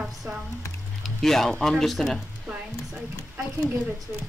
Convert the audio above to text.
Have some. Yeah, I'm just gonna... Planks. I can give it to you.